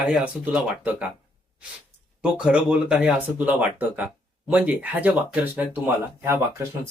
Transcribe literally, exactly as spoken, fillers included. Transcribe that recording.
आहे असं तुला वाटतं का? तो खरं बोलत आहे असं तुला वाटतं का? म्हणजे ह्या ज्या वाक्यरचना आहेत, तुम्हाला ह्या वाक्यरचनांचा.